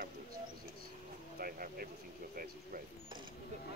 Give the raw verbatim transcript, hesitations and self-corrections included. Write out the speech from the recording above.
Because it's they have everything of theirs is red.